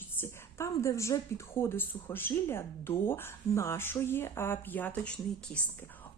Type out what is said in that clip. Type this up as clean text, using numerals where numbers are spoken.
Там, де вже підходить сухожилля до нашої п'яточної кістки.